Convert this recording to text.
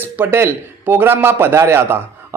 પટેલ પ્રોગ્રામમાં પધાર્યા હતા.